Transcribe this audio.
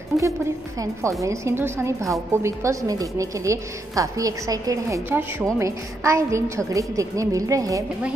उनकी पूरी fan following हिंदुस्तानी भाव को बिग बॉस में देखने के लिए काफ़ी एक्साइटेड है। जहां शो में आए दिन झगड़े देखने मिल रहे हैं, वहीं।